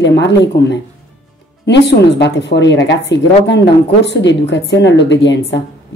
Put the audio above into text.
Marley con me. Nessuno sbatte fuori i ragazzi Grogan da un corso di educazione all'obbedienza.